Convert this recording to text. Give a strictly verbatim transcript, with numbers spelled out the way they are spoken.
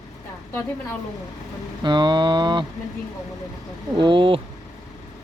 จ้ะตอนที่มันเอาลงอะมัน อ๋อ มันยิงออกมาเลยนะตอนที่ โอ้